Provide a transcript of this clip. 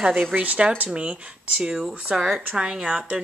How they've reached out to me to start trying out their